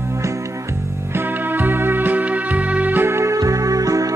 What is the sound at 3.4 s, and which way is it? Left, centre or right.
Music, right.